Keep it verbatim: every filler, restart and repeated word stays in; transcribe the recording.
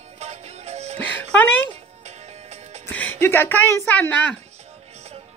Honey, you can come inside now.